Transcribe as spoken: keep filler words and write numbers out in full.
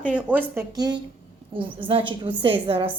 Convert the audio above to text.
Ось такий, значить, оцей зараз.